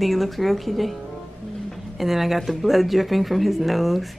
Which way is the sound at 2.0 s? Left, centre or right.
Centre.